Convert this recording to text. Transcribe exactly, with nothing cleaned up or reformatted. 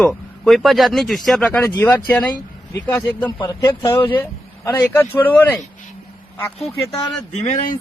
કોઈ પણ જાતની ચુસ્યા પ્રકારની જીવાત છે નહીં. વિકાસ એકદમ પરફેક્ટ થયો છે અને એક જ છોડવો નહીં, આખું ખેતર ધીમે રહીને.